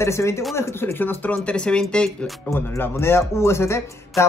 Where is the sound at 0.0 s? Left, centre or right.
Left.